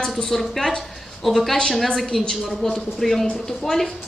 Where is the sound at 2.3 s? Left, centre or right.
Centre.